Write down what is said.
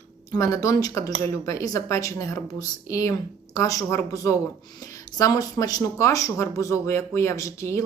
У мене донечка дуже любить і запечений гарбуз, і кашу гарбузову. Саму смачну кашу гарбузову, яку я в житті їла.